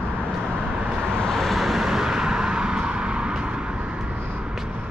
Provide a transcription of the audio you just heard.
(no speech)